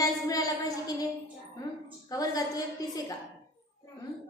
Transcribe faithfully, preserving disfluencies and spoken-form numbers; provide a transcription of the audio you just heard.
Chance मिळाला पाहिजे की नाही? हं? का वर्गात तू एकटीच आहे का? हं?